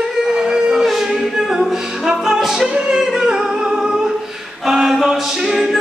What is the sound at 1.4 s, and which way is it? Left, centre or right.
A capella, centre.